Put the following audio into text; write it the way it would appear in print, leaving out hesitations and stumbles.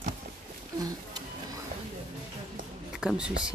Comme ceci.